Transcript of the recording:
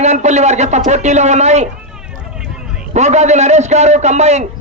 రంగన్పల్లి వారి జత పోటీలో ఉన్నాయి. భోగాది నరేష్ గారు కంబైన్.